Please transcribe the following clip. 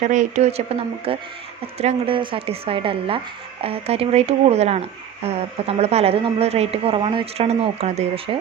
Rate ചോദിച്ചപ്പം നമുക്ക് അത്ര അങ്ങോട്ട് സാറ്റിസ്ഫൈഡല്ല. കാര്യം റേറ്റ് കൂടുതലാണ്. അപ്പം നമ്മൾ പലതും നമ്മൾ റേറ്റ് കുറവാണെന്ന് വെച്ചിട്ടാണ് നോക്കണത്. പക്ഷേ.